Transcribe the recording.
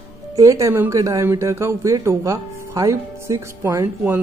8 mm के diameter का wait होगा 56.1।